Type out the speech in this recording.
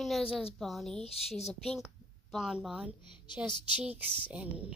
Known as Bonnie. She's a pink bonbon. She has cheeks and